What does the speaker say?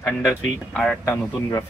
Thunder 3 আর একটা নতুন graphics.